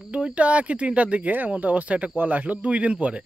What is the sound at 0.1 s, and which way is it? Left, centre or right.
Speech, right.